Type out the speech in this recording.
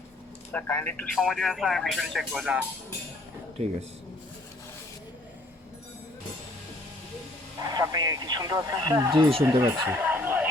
Sir, kindly একটু সময় দিবেন স্যার, আমি বিষয়টি চেক করে জানাচ্ছি। ঠিক আছে। স্যার, আপনি কি শুনতে পাচ্ছেন স্যার? জি, শুনতে পাচ্ছি।